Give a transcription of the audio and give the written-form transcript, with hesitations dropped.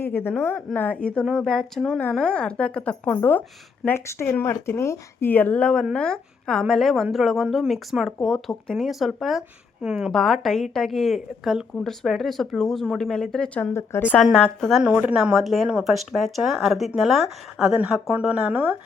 ಈಗ ಇದನ್ನು ಬ್ಯಾಚನ್ನು ನಾನು ಅರ್ಧಕ್ಕೆ ತಕ್ಕೊಂಡು ನೆಕ್ಸ್ಟ್ ಏನು ಮಾಡ್ತೀನಿ, ಈ ಎಲ್ಲವನ್ನು ಆಮೇಲೆ ಒಂದ್ರೊಳಗೊಂದು ಮಿಕ್ಸ್ ಮಾಡ್ಕೋತ ಹೋಗ್ತೀನಿ. ಸ್ವಲ್ಪ ಭಾಳ ಟೈಟಾಗಿ ಕಲ್ಲು ಕುಂಡ್ರಿಸ್ಬೇಡ್ರಿ, ಸ್ವಲ್ಪ ಲೂಸ್ ಮುಡಿ ಮೇಲಿದ್ದರೆ ಚಂದ ಕರಿ ಸಣ್ಣ ಆಗ್ತದೆ ನೋಡಿರಿ. ನಾ ಮೊದಲೇನು ಫಸ್ಟ್ ಬ್ಯಾಚ ಅರ್ದಿದ್ನಲ್ಲ, ಅದನ್ನು ಹಾಕ್ಕೊಂಡು ನಾನು.